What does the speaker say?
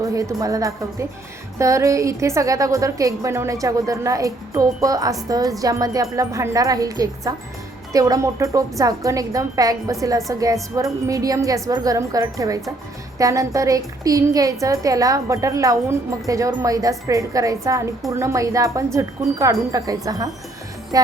हे तुम्हाला दाखवते. तर इथे सगळ्यात अगोदर केक बनवण्याच्या अगोदर ना एक टोप असतं, ज्यामध्ये आपला भांडा राहील केकचा, तेवढं मोठं टोप झाकण एकदम पॅक बसेल असं गॅसवर, मीडियम गॅसवर गरम करत ठेवायचं. त्यानंतर एक टीन घ्यायचं, त्याला बटर लावून मग त्याच्यावर मैदा स्प्रेड करायचा आणि पूर्ण मैदा आपण झटकून काढून टाकायचा हा.